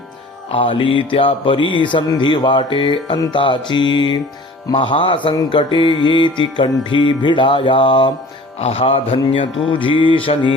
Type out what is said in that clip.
आली त्या परी संधी वाटे अंताची, महासंकटे येती कंठी भिडाया. आहा धन्य तुझी शनी.